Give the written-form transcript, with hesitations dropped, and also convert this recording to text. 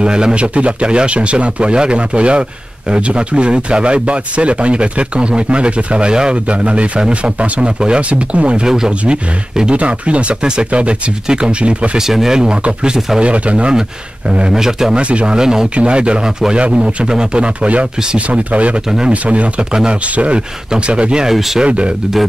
La majorité de leur carrière chez un seul employeur et l'employeur, durant toutes les années de travail, bâtissait l'épargne retraite conjointement avec le travailleur dans les fameux fonds de pension d'employeur. C'est beaucoup moins vrai aujourd'hui, et d'autant plus dans certains secteurs d'activité comme chez les professionnels ou encore plus les travailleurs autonomes. Majoritairement, ces gens-là n'ont aucune aide de leur employeur ou n'ont tout simplement pas d'employeur, puis s'ils sont des travailleurs autonomes, ils sont des entrepreneurs seuls. Donc, ça revient à eux seuls de